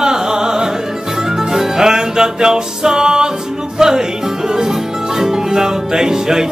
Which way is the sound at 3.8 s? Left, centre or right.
Centre.